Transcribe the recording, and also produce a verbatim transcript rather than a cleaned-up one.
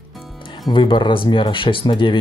Выбор размера шесть на девять.